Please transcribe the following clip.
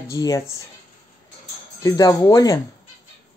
Молодец. Ты доволен?